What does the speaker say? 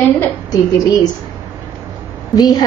degrees. We